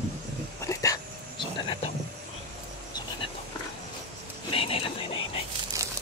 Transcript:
Patita, sundan na to. Sundan na to. Hinay-hinay lang to, hinay-hinay.